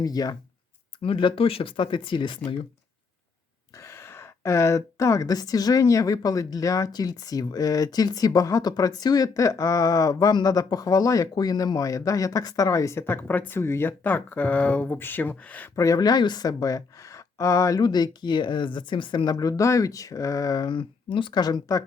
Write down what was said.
Сім'я. Ну, для того, щоб стати цілісною. Так, достижения випали для тільців. Тільці, багато працюєте, а вам треба похвала, якої немає. Да? Я так стараюсь, я так працюю, я так, в общем, проявляю себе. А люди, які за цим всім наблюдають, ну, скажімо так,